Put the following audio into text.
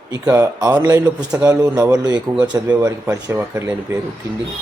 ఇక ఆన్లైన్లో పుస్తకాలు, నవళ్ళు ఎక్కువగా చదివే వారికి పరిచయం అక్కర్లేని పేరు కిండిల్.